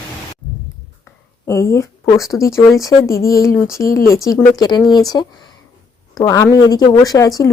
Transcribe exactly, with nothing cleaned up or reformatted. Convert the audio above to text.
এই যে প্রস্তুতি চলছে, দিদি এই লুচি লেচিগুলো কেটে নিয়েছে, তো আমি এদিকে বসে আছি।